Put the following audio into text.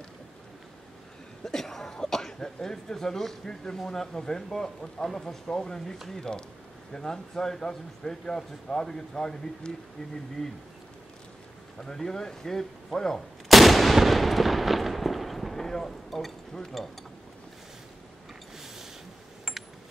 Der 11. Salut gilt dem Monat November und aller verstorbenen Mitglieder. Genannt sei das im Spätjahr zu Grabe getragene Mitglied Emil Wiel. Kanoniere, gebt Feuer! Gewehr auf Schulter.